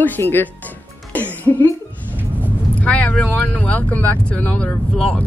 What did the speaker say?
Sin gutt. Hi everyone, welcome back to another vlog.